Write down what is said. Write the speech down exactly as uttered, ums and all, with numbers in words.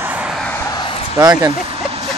Duncan.